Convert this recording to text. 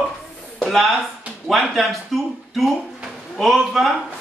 Plus 1 times 2, 2 over.